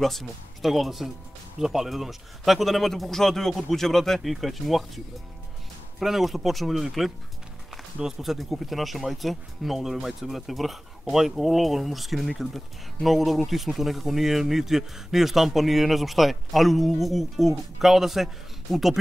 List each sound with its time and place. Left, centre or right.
0.0 s speech: centre